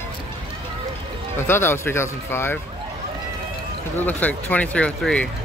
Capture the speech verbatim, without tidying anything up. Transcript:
I thought that was three thousand five. It looks like twenty-three oh three.